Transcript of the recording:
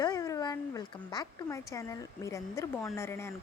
Hello everyone, welcome back to my channel. మీరందరూ బాగున్నారని.